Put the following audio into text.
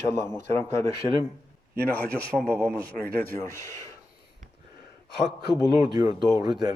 İnşallah muhterem kardeşlerim, yine Hacı Osman babamız öyle diyor. Hakkı bulur diyor, doğru der.